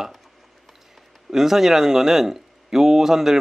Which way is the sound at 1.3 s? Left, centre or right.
Centre.